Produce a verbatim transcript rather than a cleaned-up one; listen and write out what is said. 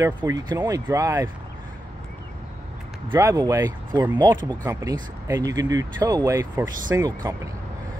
Therefore, you can only drive drive away for multiple companies, and you can do tow away for single company.